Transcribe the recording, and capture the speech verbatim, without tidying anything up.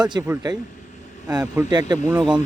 আছে ফুলটাই। হ্যাঁ, ফুলটা একটা বুনো গন্ধ।